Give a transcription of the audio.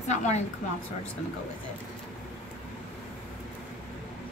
It's not wanting to come off, so we're just going to go with it.